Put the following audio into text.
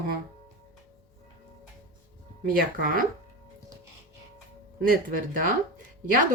М'яка, не тверда. Я